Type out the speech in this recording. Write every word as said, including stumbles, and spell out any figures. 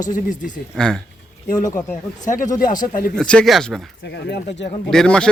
হয়েছে বীজ দিছে। হ্যাঁ। এই হলো কথা। এখন স্যাকে যদি আসে তাহলে বীজ চেকে আসবে না। আমি আন্দাজে এখন দেড় মাসে।